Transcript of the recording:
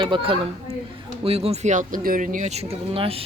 Bakalım. Uygun fiyatlı görünüyor çünkü bunlar.